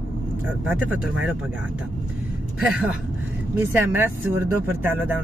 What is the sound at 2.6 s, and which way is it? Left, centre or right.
Speech, centre.